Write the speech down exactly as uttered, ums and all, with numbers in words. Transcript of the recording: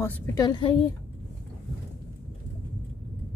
Hospital है ये।